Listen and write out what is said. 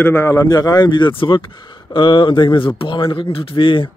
Wieder nach Alanya rein, wieder zurück und denke mir so, boah, mein Rücken tut weh.